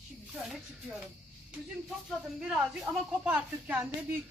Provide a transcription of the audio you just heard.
Şimdi şöyle çıkıyorum. Üzüm topladım birazcık ama kopartırken de büyük.